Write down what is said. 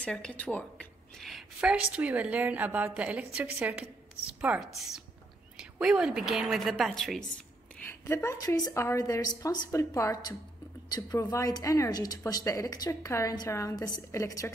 Circuit work. First, we will learn about the electric circuit parts. We will begin with the batteries. The batteries are the responsible part to provide energy to push the electric current around this electric.